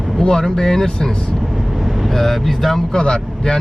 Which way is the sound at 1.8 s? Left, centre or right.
Centre.